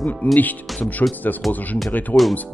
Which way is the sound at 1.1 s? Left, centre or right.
Left.